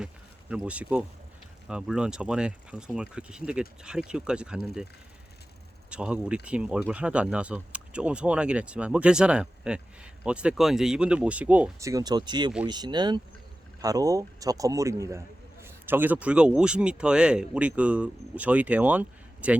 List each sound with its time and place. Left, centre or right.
0.5 s speech: centre
5.9 s a man's voice: centre